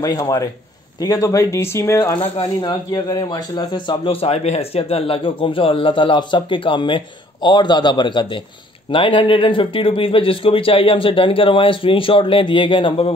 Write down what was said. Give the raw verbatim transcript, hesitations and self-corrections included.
भाई हमारे, ठीक है। तो भाई डीसी में आनाकानी ना किया करें, माशाल्लाह से सब लोग साहिब हैसियत हैं अल्लाह के हुक्म से, और अल्लाह ताला आप सबके काम में और ज़्यादा बरकत दें। Nine hundred and fifty rupees में जिसको भी चाहिए हमसे डन करवाएं, स्क्रीनशॉट लें, दिए गए नंबर पर।